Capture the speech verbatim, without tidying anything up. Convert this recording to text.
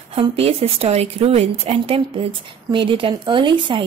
Hampi's historic ruins and temples made it an early site.